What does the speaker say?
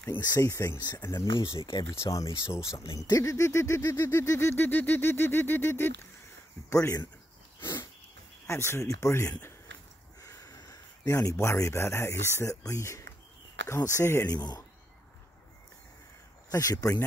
He can see things, and the music every time he saw something. Brilliant. Absolutely brilliant. The only worry about that is that we can't see it anymore. They should bring that.